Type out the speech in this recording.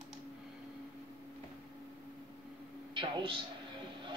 Charles.